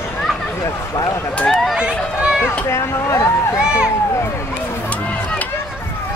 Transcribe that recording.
Yeah, smile like I think. Push down hard on the trampoline.